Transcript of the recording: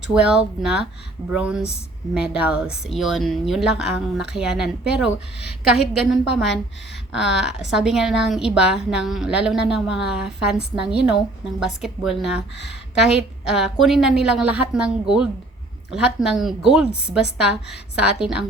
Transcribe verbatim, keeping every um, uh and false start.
twelve na bronze medals. Yun, yun lang ang nakayanan. Pero kahit ganun pa man, uh, sabi nga ng iba, ng, lalo na ng mga fans ng, you know, ng basketball na kahit uh, kunin na nilang lahat ng gold, lahat ng golds, basta sa atin ang